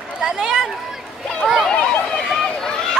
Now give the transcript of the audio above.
Wala na yan.